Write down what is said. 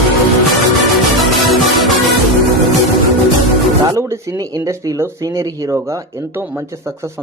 టాలీవుడ్ సినీ ఇండస్ట్రీలో సీనియర్ హీరోగా ఎంతో మంచి సక్సెస్.